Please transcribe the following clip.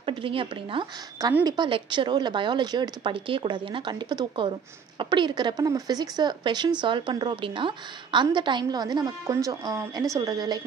பண்ணுறீங்க அப்படின்னா கண்டிப்பாக லெக்சரோ இல்லை பயாலஜியோ எடுத்து படிக்கவே கூடாது. ஏன்னா கண்டிப்பாக தூக்கம் வரும். அப்படி இருக்கிறப்ப நம்ம ஃபிசிக்ஸை கொஷின் சால்வ் பண்ணுறோம் அப்படின்னா அந்த டைமில் வந்து நமக்கு கொஞ்சம் என்ன சொல்கிறது, லைக்.